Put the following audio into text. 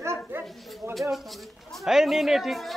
है, नहीं, नहीं, ठीक।